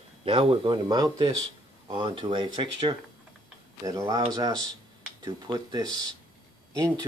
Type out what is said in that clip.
Now we're going to mount this onto a fixture that allows us to put this into